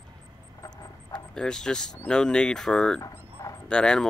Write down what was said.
There's just no need for that animal.